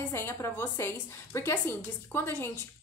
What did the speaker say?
Resenha pra vocês, porque assim, diz que quando a gente